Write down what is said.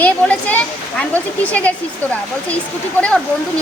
মেয়ে বলেছে, আমি বলছি কিসে গেছিস তোরা? বলছে স্কুটি করে ওর বন্ধু।